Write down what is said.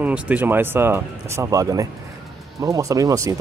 esteja mais essa vaga, né? Mas vou mostrar mesmo assim, tá?